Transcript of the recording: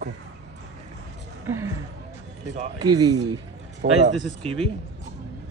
Kiwi. Guys, this is kiwi.